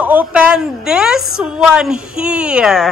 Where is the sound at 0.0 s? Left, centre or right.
Centre.